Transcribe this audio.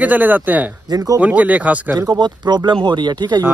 चले जाते हैं जिनको उनके लिए खासकर, जिनको बहुत प्रॉब्लम हो रही है, ठीक है।